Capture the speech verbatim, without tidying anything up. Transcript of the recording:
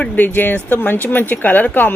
Designs తో మంచి మంచి కలర్.